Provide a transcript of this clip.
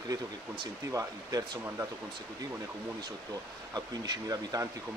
Decreto che consentiva il terzo mandato consecutivo nei comuni sotto a 15.000 abitanti come